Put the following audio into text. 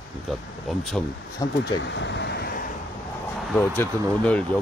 그러니까 엄청 산골짜기. 근데 어쨌든 오늘.